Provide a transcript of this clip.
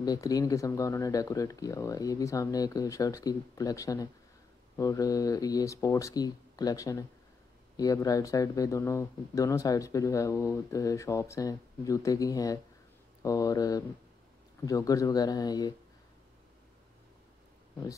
बेहतरीन किस्म का उन्होंने डेकोरेट किया हुआ है। ये भी सामने एक शर्ट्स की कलेक्शन है और ये स्पोर्ट्स की कलेक्शन है। ये अब राइट साइड पे दोनों साइड्स पे जो है वो शॉप्स हैं, जूते की हैं और जॉगर्स वगैरह हैं। ये।